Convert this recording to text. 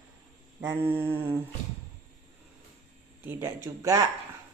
Dan tidak juga.